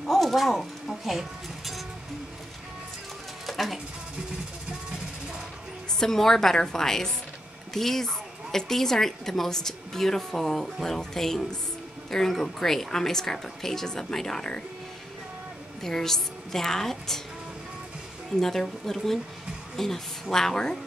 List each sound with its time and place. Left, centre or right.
0.0 s speech: centre
3.4 s a sound: centre
5.9 s a woman's voice: centre
15.8 s a woman's voice: centre
18.3 s a woman's voice: centre